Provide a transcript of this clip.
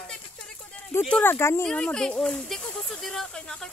Dito ra gani nga mo duol. Di ko gusto dira kay nakay.